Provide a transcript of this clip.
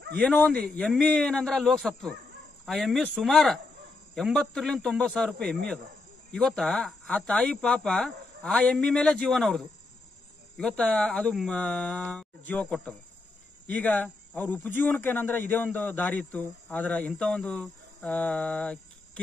ಏನೋ ಒಂದು ಎಮ್ಮಿ ಏನಂದ್ರೆ ಅಲ್ಲಿ ಹೋಗಿ ಸತ್ತು. ಆ ಎಮ್ಮಿ ಸುಮಾರು 80ರಿಂದ 90 ಸಾವಿರ ರೂಪಾಯಿ ಎಮ್ಮಿ ಅದು. ಇವತ್ತ ಆ ತಾಯಿ ಪಾಪ ಆ ಎಮ್ಮಿ ಮೇಲೆ ಜೀವನ ಅವ್ರದ್ದು. ಇವತ್ತ ಅದು ಜೀವ ಕೊಟ್ಟದು. ಈಗ ಅವ್ರ ಉಪಜೀವನಕ್ಕೆ ಏನಂದ್ರೆ ಇದೇ ಒಂದು ದಾರಿ ಇತ್ತು. ಆದ್ರೆ ಇಂಥ ಒಂದು.